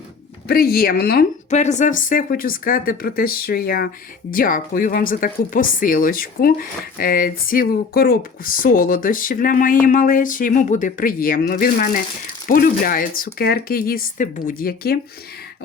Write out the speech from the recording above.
Приємно, перш за все, хочу сказати про те, що я дякую вам за таку посилочку, цілу коробку солодощів для моєї малечі. Йому буде приємно. Він мене полюбляє цукерки їсти будь-які.